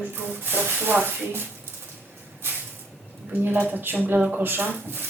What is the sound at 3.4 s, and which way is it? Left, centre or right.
Speech, right.